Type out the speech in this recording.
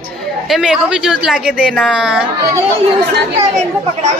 ए, मेरे को भी जूस लाके देना. यूसुफ का मेरे को पकड़ा.